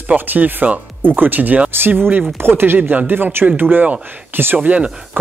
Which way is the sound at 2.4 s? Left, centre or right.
Right.